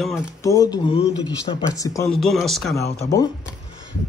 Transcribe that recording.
A todo mundo que está participando do nosso canal, tá bom?